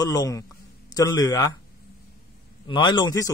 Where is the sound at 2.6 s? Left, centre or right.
Centre.